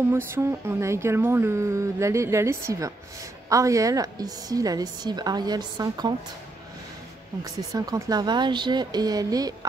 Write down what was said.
Promotion, on a également la lessive Ariel. Ici, la lessive Ariel 50. Donc c'est 50 lavages et elle est